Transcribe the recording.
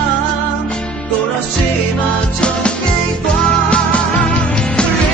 ကိုရောရှိမှချုံငိမ့်သွား။